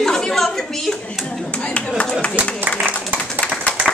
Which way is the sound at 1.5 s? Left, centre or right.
Left.